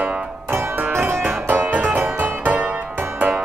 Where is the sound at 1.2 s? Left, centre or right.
Right.